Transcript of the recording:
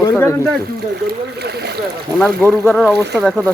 ওনার গরু করার অবস্থা দেখো।